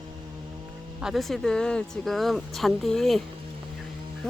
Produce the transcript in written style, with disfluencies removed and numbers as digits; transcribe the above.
아저씨들 지금 잔디.